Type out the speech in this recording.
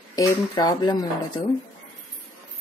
ఏం ప్రాబ్లం ఉండదు.